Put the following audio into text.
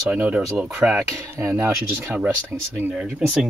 So I know there was a little crack, and now she's just kind of resting, sitting there. She's been sitting